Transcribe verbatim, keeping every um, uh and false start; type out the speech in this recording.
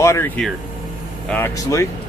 Water here, actually.